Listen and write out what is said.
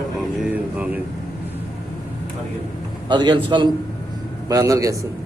Amin, amin. Hadi gel. Hadi gel çıkalım. Bayanlar gelsin.